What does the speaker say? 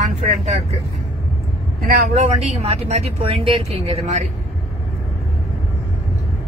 கான்ஃபிடென்ட்டா இருக்கு. ஏன்னா அவ்வளோ வண்டி இங்க மாத்தி மாத்தி போயிட்டே இருக்கீங்க இது மாதிரி.